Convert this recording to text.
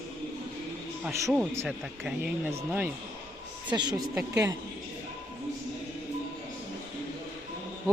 А що це таке? Я й не знаю. Це щось таке.